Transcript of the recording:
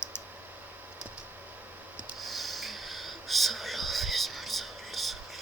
Sabırlı ol. Sabırlı, sabırlı.